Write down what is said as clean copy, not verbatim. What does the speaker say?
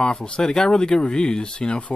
Powerful set. It got really good reviews, you know,